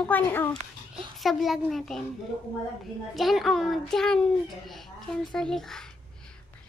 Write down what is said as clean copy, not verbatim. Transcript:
Kwan oh, sa vlog natin. Diyan oh, diyan. Diyan sa likod.